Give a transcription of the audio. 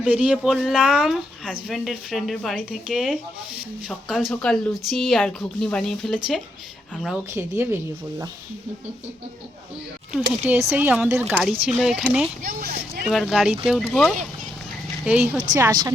বেরিয়ে পড়লাম হাজব্যান্ডের ফ্রেন্ডের বাড়ি থেকে। সকাল সকাল লুচি আর ঘুগনি বানিয়ে ফেলেছে, আমরাও খেয়ে দিয়ে বেরিয়ে পড়লাম। একটু হেঁটে এসেই আমাদের গাড়ি ছিল এখানে, এবার গাড়িতে উঠবো। এই হচ্ছে আসান।